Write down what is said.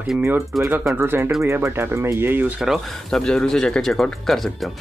बाकी MIUI 12 का control centre भी है, बट यहाँ पे मैं ये यूज़ कर रहा हूँ, तो आप जरूर से जाकर चेकआउट कर सकते हो।